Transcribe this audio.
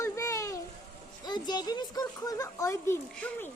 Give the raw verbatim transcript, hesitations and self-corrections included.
খুলবে, যেদিন স্কুল খুলবে ওই দিন তুমি।